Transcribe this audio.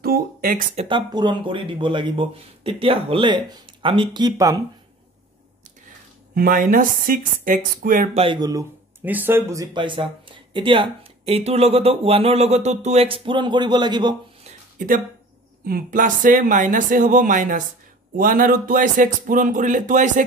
2x এটা পূৰণ কৰি দিব লাগিব। তেতিয়াহ'লে আমি কি পাম? -6x square পাই গ'লো। নিশ্চয় বুজি পাইছা। এতিয়া এইটোৰ লগতো, ওৱানৰ লগতো 2x পূৰণ কৰিব লাগিব। এতিয়া প্লাছে মাইনাছে হ'ব মাইনাছ। ওৱান আৰু টুৱাইচ এক্স পূৰণ কৰিলে টুৱাইচ।